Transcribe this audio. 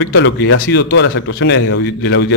Respecto a lo que ha sido todas las actuaciones de la